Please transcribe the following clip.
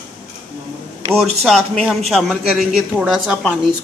और साथ में हम शामिल करेंगे थोड़ा सा पानी।